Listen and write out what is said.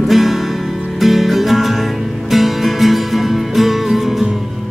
Alive.